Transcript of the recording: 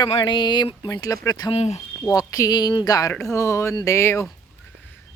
प्रमाणे म्हटलं प्रथम वॉकिंग, गार्डन, देव.